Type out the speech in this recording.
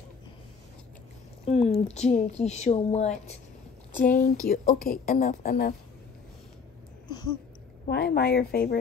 Thank you so much. Thank you. Okay, enough, enough. Why am I your favorite?